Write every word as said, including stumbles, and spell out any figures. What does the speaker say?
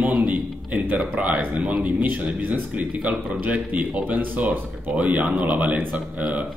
Mondi enterprise, nei mondi mission e business critical, progetti open source che poi hanno la valenza eh,